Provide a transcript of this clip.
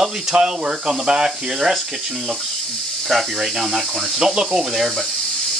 Lovely tile work on the back here. The rest of the kitchen looks crappy right down that corner, so don't look over there, but.